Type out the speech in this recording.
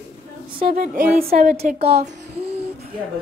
787 takeoff.